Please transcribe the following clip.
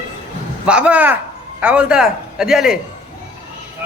बाबा, काय बोलता, कधी आले?